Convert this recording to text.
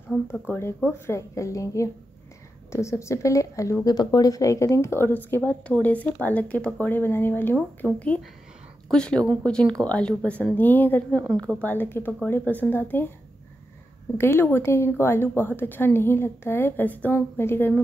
हम पकौड़े को फ्राई कर लेंगे। तो सबसे पहले आलू के पकौड़े फ्राई करेंगे और उसके बाद थोड़े से पालक के पकौड़े बनाने वाली हूँ, क्योंकि कुछ लोगों को जिनको आलू पसंद नहीं है घर में, उनको पालक के पकौड़े पसंद आते हैं। कई लोग होते हैं जिनको आलू बहुत अच्छा नहीं लगता है। वैसे तो मेरे घर में।